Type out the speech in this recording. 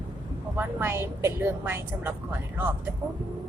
เพราะวันใหม่มันเป็นเรื่องใหม่สำหรับข้อย รอบแต่พู้